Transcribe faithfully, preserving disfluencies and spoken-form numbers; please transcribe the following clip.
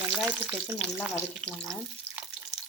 வெங்காயத்தை சேர்த்து நல்லா வதக்கிக்கலாங்க.